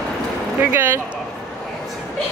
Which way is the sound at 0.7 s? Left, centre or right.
Right.